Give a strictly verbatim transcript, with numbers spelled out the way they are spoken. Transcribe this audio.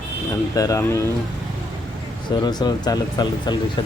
नंतर आम्ही सरळ सरळ चालत चालत चालत रिक्षा.